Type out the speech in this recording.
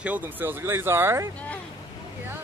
Killed themselves. Are you ladies all right? Yeah.